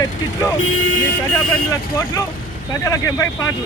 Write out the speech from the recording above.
తిట్లు, మీ ప్రజాప్రతినిధుల కోట్లు, ప్రజలకు 80 పాటలు.